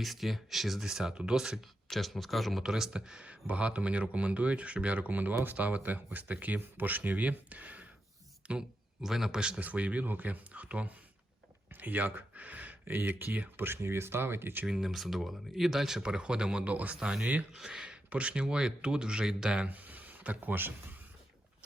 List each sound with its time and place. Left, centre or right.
0.0 s speech: centre
1.9 s speech: centre
2.6 s speech: centre
9.0 s speech: centre
9.6 s speech: right
11.7 s a sound: right
12.8 s speech: right
13.6 s speech: right
14.7 s speech: centre
16.0 s speech: centre
16.6 s speech: right
17.0 s speech: centre
19.7 s speech: right